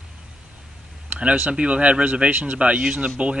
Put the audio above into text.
I know some people have had reservations about using the bullhead.